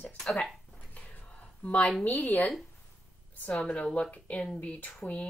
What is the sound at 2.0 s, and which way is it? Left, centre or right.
Speech, left.